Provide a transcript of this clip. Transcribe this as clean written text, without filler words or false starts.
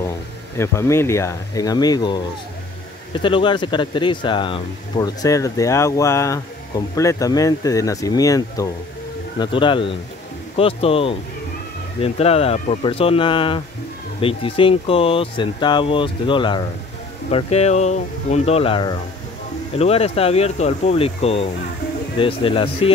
En familia, en amigos. Este lugar se caracteriza por ser de agua completamente de nacimiento natural. Costo de entrada por persona 25 centavos de dólar. Parqueo $1. El lugar está abierto al público desde las 7.